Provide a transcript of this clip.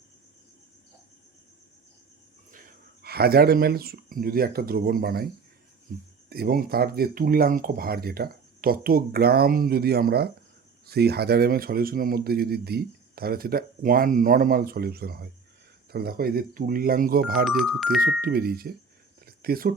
1000 ml যদি একটা দ্রবণ বানাই এবং তার যে তুল্যাঙ্ক ভার যেটা, তত গ্রাম যদি আমরা সেই 1000 ml সলিউশনের মধ্যে যদি দিই, তাহলে সেটা 1 নর্মাল সলিউশন হয়। তাহলে দেখো, এদের তুল্যাঙ্ক ভার যেহেতু 63 বেরিয়েছে, তাহলে 63।